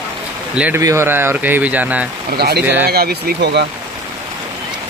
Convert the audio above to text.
Late भी हो रहा है और कहीं भी जाना है और गाड़ी चलाएगा अभी स्लिप होगा।